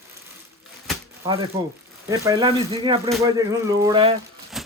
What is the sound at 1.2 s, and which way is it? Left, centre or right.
Speech, centre.